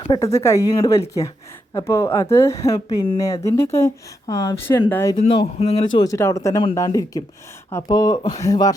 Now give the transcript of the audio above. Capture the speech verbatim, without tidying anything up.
പെട്ടെന്ന് കൈ ഇങ്ങോട്ട് വലിക്കുക. അപ്പോൾ അത് പിന്നെ അതിന്റെയൊക്കെ ആവശ്യം ഉണ്ടായിരുന്നോ എന്നിങ്ങനെ ചോദിച്ചിട്ട് അവിടെ തന്നെ മിണ്ടാണ്ടിരിക്കും. അപ്പോൾ.